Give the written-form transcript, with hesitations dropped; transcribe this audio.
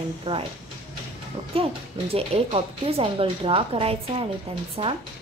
Centroid. Okay, म्हणजे एक obtuse angle draw करायचा आणि त्यांचा.